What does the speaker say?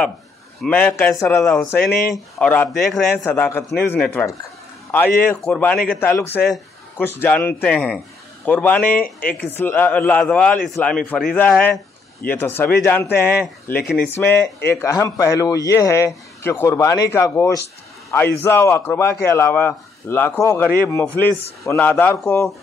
अब मैं कैसर रज़ा हुसैनी और आप देख रहे हैं सदाकत न्यूज़ नेटवर्क। आइए कुर्बानी के ताल्लुक से कुछ जानते हैं। कुर्बानी एक लाजवाल इस्लामी फरीज़ा है, ये तो सभी जानते हैं, लेकिन इसमें एक अहम पहलू ये है कि कुर्बानी का गोश्त आइज़ा व अकरबा के अलावा लाखों गरीब, मुफलिस और नादार को।